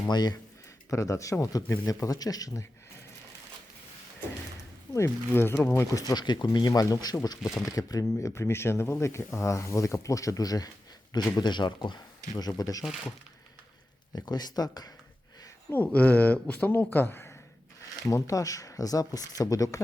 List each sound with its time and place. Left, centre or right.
0.1 s speech: left
0.9 s speech: left
1.6 s speech: left
1.9 s speech: left
4.9 s speech: left
5.9 s speech: left
6.1 s speech: left
7.4 s speech: left
11.3 s speech: left
12.4 s speech: left
14.1 s speech: left
15.7 s speech: left
18.0 s speech: left